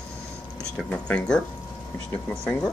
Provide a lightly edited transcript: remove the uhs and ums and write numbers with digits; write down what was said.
You sniff my finger? You sniff my finger?